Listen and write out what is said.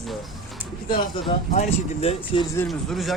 İki tarafta da aynı şekilde seyircilerimiz duracak.